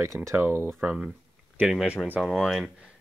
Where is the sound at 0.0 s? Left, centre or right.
Right.